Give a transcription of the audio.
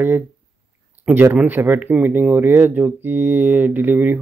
ये German shepherd की meeting हो रही है जो कि डिलीवरी।